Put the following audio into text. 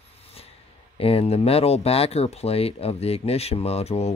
And the metal backer plate of the ignition module